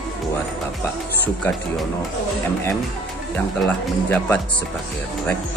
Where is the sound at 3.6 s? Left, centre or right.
Centre.